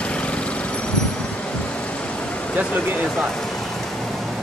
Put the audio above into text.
Just looking inside.